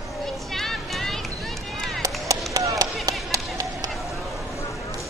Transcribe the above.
Good job, guys. Good match.